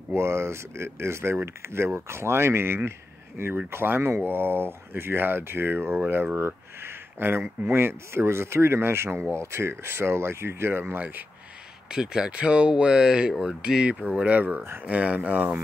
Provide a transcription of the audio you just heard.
Was is they were climbing. You would climb the wall if you had to or whatever, and it was a three-dimensional wall too. So like you get them like tic-tac-toe way or deep or whatever, and.